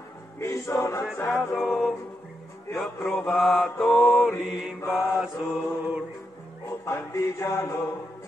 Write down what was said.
Mi sono alzato e ho trovato l'invasor. Oh partigiano.